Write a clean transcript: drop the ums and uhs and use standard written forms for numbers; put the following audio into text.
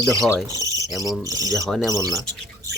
হয়, এমন যে হয় না এমন না।